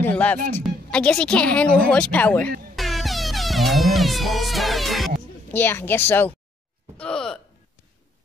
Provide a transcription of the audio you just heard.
And left. I guess he can't handle horsepower. Yeah, I guess so. Ugh.